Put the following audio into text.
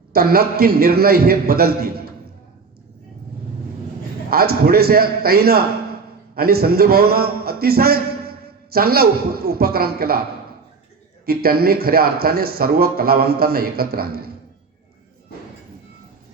तर नक्की निर्णय हे बदलतील. आज खोडेसे ताईनं आणि संजू भाऊनं अतिशय चांगला उपक्रम केला की त्यांनी खऱ्या अर्थाने सर्व कलावंतांना एकत्र आणले.